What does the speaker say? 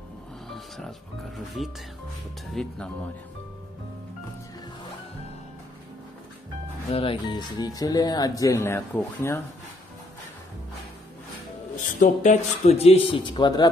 Сразу покажу вид. Вот вид на море. Дорогие зрители, отдельная кухня. 105-110 квадратных.